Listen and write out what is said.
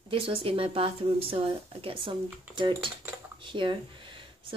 This was in my bathroom, so I get some dirt here. So.